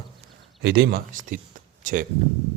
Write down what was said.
હૃદયમાં સ્થિત છે.